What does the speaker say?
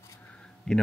You know,